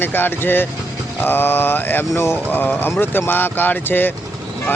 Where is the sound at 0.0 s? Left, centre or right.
Left.